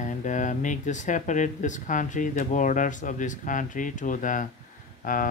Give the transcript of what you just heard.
And make the separate this country, the borders of this country to the.